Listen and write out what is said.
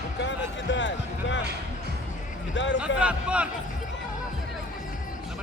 Руками кидай, руками. Кидай руками. Назад, Маркус!